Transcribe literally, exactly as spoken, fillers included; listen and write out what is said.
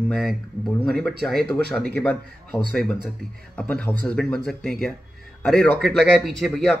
मैं बोलूंगा नहीं, बट चाहे तो वो शादी के बाद हाउस वाइफ बन सकती। अपन हाउस हस्बैंड बन सकते हैं क्या? अरे रॉकेट लगा है पीछे भैया।